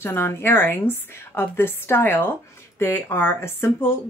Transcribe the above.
On earrings of this style. They are a simple